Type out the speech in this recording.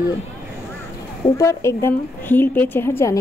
ऊपर एकदम हील पे चढ़ जाने।